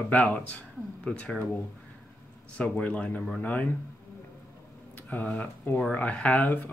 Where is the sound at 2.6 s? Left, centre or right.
Centre.